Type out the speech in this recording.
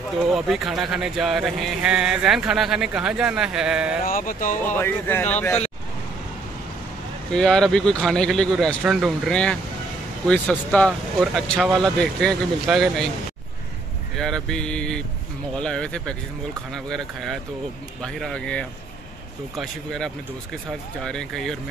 तो अभी खाना खाने जा रहे हैं। जैन खाना खाने कहाँ जाना है? आप बताओ, आप नाम तो यार अभी कोई खाने के लिए कोई रेस्टोरेंट ढूंढ रहे हैं, कोई सस्ता और अच्छा वाला देखते हैं कोई मिलता है कि नहीं। यार अभी मॉल आए हुए थे, पैकेज मॉल, खाना वगैरह खाया तो बाहर आ गए हैं। तो काशिफ वगैरह अपने दोस्त के साथ जा रहे हैं कहीं और।